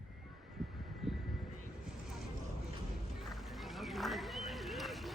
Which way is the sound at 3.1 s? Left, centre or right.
Centre.